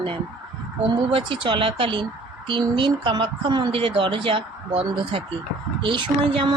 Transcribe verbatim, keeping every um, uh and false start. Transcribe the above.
নেন। অম্বুবাচী চলাকালীন তিন দিন কামাখ্যা মন্দিরের দরজা বন্ধ থাকে। এই সময় যেমন।